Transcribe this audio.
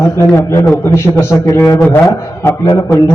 महात्म्याने आपल्याला उपदेश कसा केलेला आहे बघा. आपल्याला.